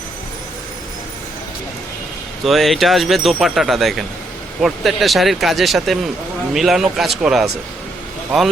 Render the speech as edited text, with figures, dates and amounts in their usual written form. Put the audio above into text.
তো এইটা আসবে দোপাট্টাটা দেখেন, প্রত্যেকটা শাড়ির কাজের সাথে মিলানো কাজ করা আছে।